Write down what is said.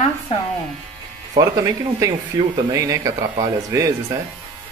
Fora também que não tem o fio também, né? Que atrapalha às vezes, né?